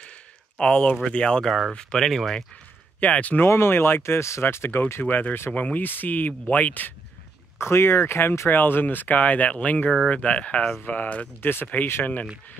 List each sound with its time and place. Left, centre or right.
0.0 s a sound: left
1.0 s speech: left
3.0 s speech: left
3.4 s speech: left
5.0 s speech: left
7.5 s speech: left